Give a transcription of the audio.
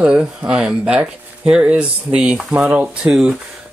Hello, I am back. Here is the Model 2.